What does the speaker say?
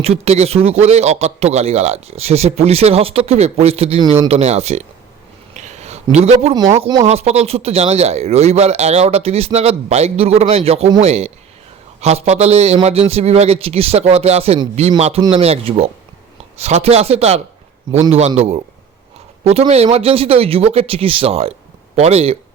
ভাঙচুর থেকে শুরু করে অকথ্য গালিগালাজ। শেষে পুলিশের হস্তক্ষেপে পরিস্থিতি নিয়ন্ত্রণে আসে। দুর্গাপুর মহকুমা হাসপাতাল সূত্রে জানা যায়, রবিবার 11:30 নাগাদ বাইক দুর্ঘটনায় জখম হয়ে হাসপাতালে এমার্জেন্সি বিভাগে চিকিৎসা করাতে আসেন বি মাথুর নামে এক যুবক। সাথে আসে তার বন্ধুবান্ধবও। প্রথমে এমার্জেন্সিতে ওই যুবকের চিকিৎসা হয়, পরে।